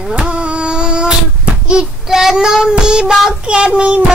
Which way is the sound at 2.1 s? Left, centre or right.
Centre.